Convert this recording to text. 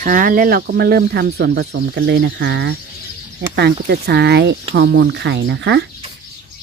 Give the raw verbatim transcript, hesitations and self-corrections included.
ค่ะและเราก็มาเริ่มทำส่วนผสมกันเลยนะคะ แม่ตาลก็จะใช้ฮอร์โมนไข่นะคะ